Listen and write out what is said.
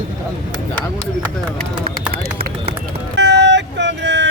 Congress.